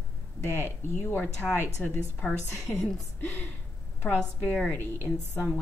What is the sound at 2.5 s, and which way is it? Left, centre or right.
Speech, centre.